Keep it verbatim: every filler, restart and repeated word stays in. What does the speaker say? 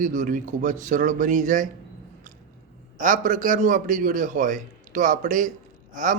દોરવી ખૂબ જ સરળ બની જાય. આ પ્રકારનું આપણી જોડે હોય તો આપણે આ.